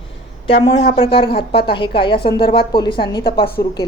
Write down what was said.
त्यामुळे हा प्रकार घातपात आहे का, या संदर्भात पोलिसांनी तपास सुरू केला.